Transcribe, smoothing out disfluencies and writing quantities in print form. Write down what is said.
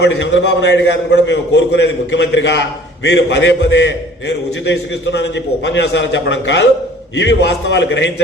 కాబట్టి చంద్రబాబు నాయుడు గారిని కూడా మేము కోరుకునేది ముఖ్యమంత్రిగా మీరు పదే పదే నేను ఉచిత ఇసుక ఇస్తున్నానని చెప్పి ఉపన్యాసాలు చెప్పడం కాదు, ఇవి వాస్తవాలు గ్రహించండి.